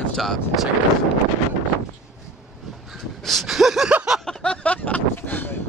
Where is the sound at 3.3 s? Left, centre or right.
Centre.